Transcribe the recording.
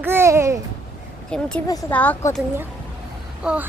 지금 집에서 나왔거든요.